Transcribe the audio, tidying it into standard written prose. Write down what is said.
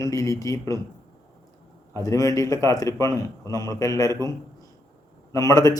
Delete ചെയ്യപ്പെടും. അതിനു വേണ്ടിയിട്ടുള്ള കാത്തിരിപ്പാണ്. അപ്പോൾ നമ്മൾക്ക് എല്ലാവർക്കും നമ്മുടെ.